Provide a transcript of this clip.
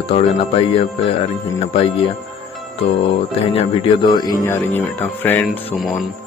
ᱡᱚᱛᱚ ᱦᱚᱲ ᱜᱮ ᱱᱟᱯᱟᱭ ᱜᱮᱭᱟ ᱯᱮ ᱟᱨ ᱤᱧ ᱦᱚᱸᱧ ᱱᱟᱯᱟᱭ ᱜᱮᱭᱟ᱾ ᱛᱚ ᱛᱮᱦᱮᱧᱟᱜ ᱵᱷᱤᱰᱤᱭᱳ ᱫᱚ ᱤᱧ ᱟᱨ ᱤᱧᱤᱡ ᱢᱤᱫᱴᱟᱝ ᱯᱷᱨᱮᱱᱰ ᱥᱩᱢᱚᱱ᱾